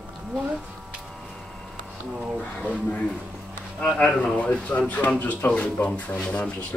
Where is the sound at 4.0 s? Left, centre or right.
Left.